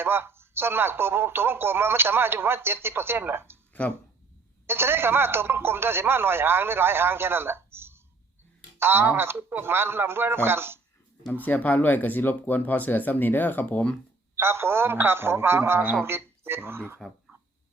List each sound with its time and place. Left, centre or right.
0.0 s speech: right
4.6 s speech: right
11.4 s speech: left
14.3 s speech: right